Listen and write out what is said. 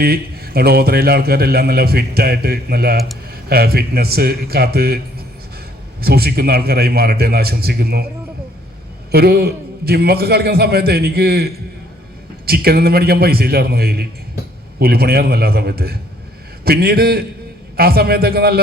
നമ്മുടെ ഓതറയിലെ ആൾക്കാരെല്ലാം നല്ല ഫിറ്റായിട്ട് നല്ല ഫിറ്റ്നസ് കാത്ത് സൂക്ഷിക്കുന്ന ആൾക്കാരായി മാറട്ടെ എന്ന് ആശംസിക്കുന്നു. ഒരു ജിമ്മൊക്കെ കളിക്കുന്ന സമയത്ത് എനിക്ക് ചിക്കനൊന്നും മേടിക്കാൻ പൈസ ഇല്ലായിരുന്നു കയ്യിൽ, കൂലിപ്പണിയായിരുന്നല്ലോ ആ സമയത്ത്. പിന്നീട് ആ സമയത്തൊക്കെ നല്ല